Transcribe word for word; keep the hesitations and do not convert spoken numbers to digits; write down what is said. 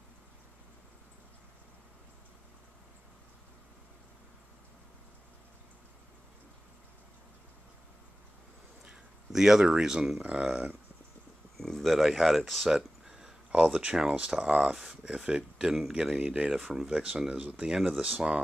The other reason uh, that I had it set all the channels to off if it didn't get any data from Vixen is at the end of the song,